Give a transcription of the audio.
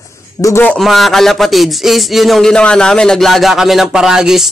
dugo mga kalapatids is yun yung ginawa namin. Naglaga kami ng paragis.